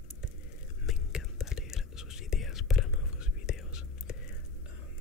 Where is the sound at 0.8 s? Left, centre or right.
Left.